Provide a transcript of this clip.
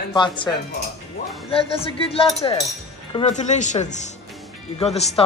Button. That's a good latte. Congratulations. You got the star.